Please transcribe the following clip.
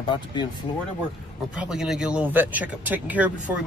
About to be in Florida. We're probably gonna get a little vet checkup taken care of before we